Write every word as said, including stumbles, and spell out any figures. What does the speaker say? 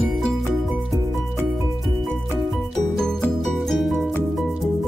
(no speech)